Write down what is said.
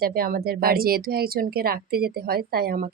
যাবে আমাদের বাড়ি। যেহেতু একজনকে রাখতে যেতে হয়, তাই আমাকে।